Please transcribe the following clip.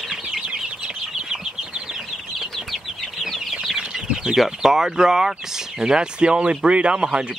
We got Barred Rocks, and that's the only breed I'm 100%